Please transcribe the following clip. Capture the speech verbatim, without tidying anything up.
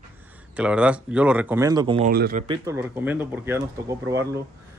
Que la verdad yo lo recomiendo, como les repito, lo recomiendo porque ya nos tocó probarlo.